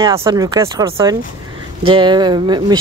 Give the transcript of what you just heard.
আছইন, request করছইন যে।